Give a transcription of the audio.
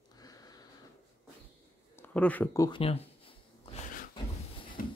Хорошая кухня.